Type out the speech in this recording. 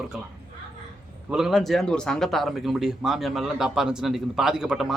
இருக்கலாம். இவளுங்கெல்லாம் சேர்ந்து ஒரு சங்கத்தை ஆரம்பிக்க முடியும். மாமியா மேலாம் தப்பாக இருந்துச்சுன்னா இன்றைக்கி இந்த பாதிக்கப்பட்ட.